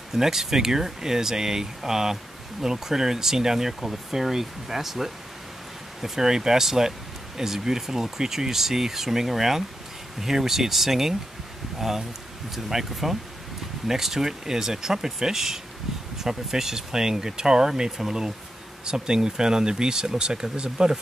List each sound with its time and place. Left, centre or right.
0.1 s speech: centre; by 21.0 s right